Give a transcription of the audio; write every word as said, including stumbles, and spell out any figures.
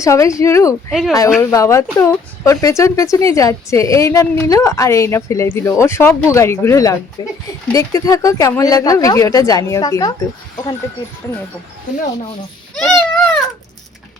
সবে শুরু, আর ওর বাবা তো ওর পেছন পেছনেই যাচ্ছে, এই না নিল আর এই না ফেলে দিল, ওর সব ভুগাড়িগুলো লাগবে। দেখতে থাকো, কেমন লাগলো ভিডিওটা জানিও কিন্তু। ওখান থেকে একটা নেবো। নাও নাও নাও।